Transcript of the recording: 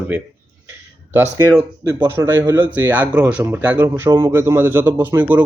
তো আজকের প্রশ্নটাই হলো যে আগ্রহ সম্পর্কে। আগ্রহ সম্পর্কে তোমাদের যত প্রশ্নই করুক।